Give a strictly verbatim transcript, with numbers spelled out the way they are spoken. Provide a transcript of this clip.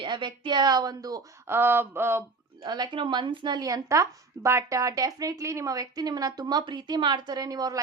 ವ್ಯಕ್ತಿಯ ಒಂದು ಲೈಕ್ ಏನೋ ಮನ್ಸ್ನಲ್ಲಿ ಅಂತ. ಬಟ್ ಡೆಫಿನೆಟ್ಲಿ ನಿಮ್ಮ ವ್ಯಕ್ತಿ ನಿಮ್ಮನ್ನ ತುಂಬಾ ಪ್ರೀತಿ ಮಾಡ್ತಾರೆ. ನೀವು ಅವ್ರ.